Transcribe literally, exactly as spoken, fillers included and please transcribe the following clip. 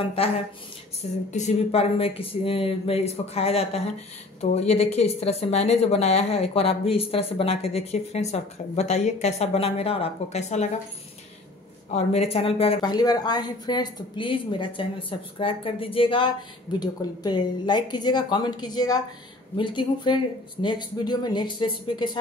बनता है, किसी भी पर्व में किसी में इसको खाया जाता है। तो ये देखिए इस तरह से मैंने जो बनाया है, एक बार आप भी इस तरह से बना के देखिए फ्रेंड्स और बताइए कैसा बना मेरा और आपको कैसा लगा। और मेरे चैनल पे अगर पहली बार आए हैं फ्रेंड्स तो प्लीज़ मेरा चैनल सब्सक्राइब कर दीजिएगा, वीडियो को पे लाइक कीजिएगा, कमेंट कीजिएगा। मिलती हूँ friends next video में नेक्स्ट रेसिपी के साथ।